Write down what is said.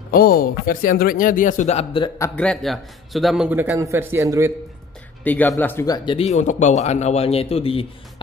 Oh, versi Androidnya dia sudah upgrade ya. Sudah menggunakan versi Android 13 juga. Jadi untuk bawaan awalnya itu di